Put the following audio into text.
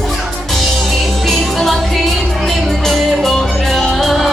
І під блакитним небокраєм.